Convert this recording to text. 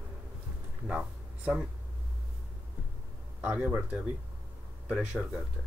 Now सम आगे बढ़ते, अभी प्रेशर करते हैं।